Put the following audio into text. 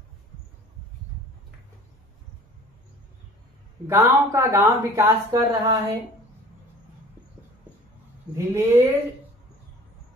गांव का गांव विकास कर रहा है, विलेज।